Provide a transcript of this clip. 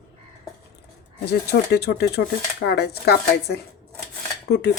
असे छोटे छोटे छोटे काढायचे, कापायचे. टुटी.